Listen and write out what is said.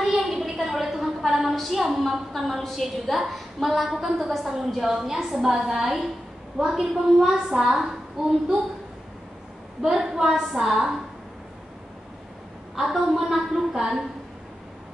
Yang diberikan oleh Tuhan kepada manusia memampukan manusia juga melakukan tugas tanggung jawabnya sebagai wakil penguasa untuk berkuasa atau menaklukkan.